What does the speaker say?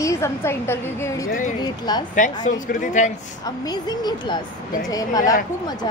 Please आमचा interview घे आणि तू घेतलास. Thanks, संस्कृती, thanks. Amazing घेतलास, म्हणजे मला खूप मजा.